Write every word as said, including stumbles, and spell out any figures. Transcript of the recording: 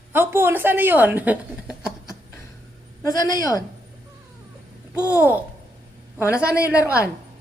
Opo, nasaan na yon? Nasaan na yon? Po. Oh, nasaan na yung laruan?